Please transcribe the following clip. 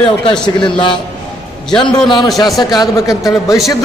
ಅವಕಾಶ ಸಿಗಲಿಲ್ಲ. ಜನರು ನಾನು ಶಾಸಕ ಆಗಬೇಕಂತೇಳಿ ಬಯಸಿದ್ರು.